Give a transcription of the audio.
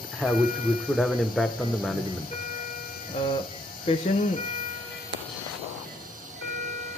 Which would have an impact on the management? Patient.